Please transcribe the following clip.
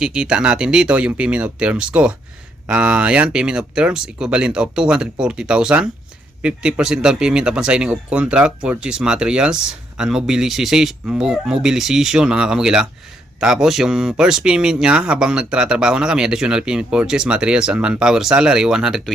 Makikita natin dito yung payment of terms ko. Yan, payment of terms equivalent of 240,000. 50% down payment upon signing of contract, purchase materials, and mobilization, mga kamugila. Tapos yung first payment niya habang nagtratrabaho na kami, additional payment purchase materials and manpower salary, 120.